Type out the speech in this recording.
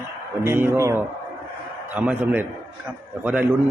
วันนี้ก็ทำให้สำเร็จ ครับ แต่ก็ได้ลุ้น